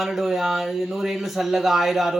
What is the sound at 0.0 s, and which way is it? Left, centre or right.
Speech, centre.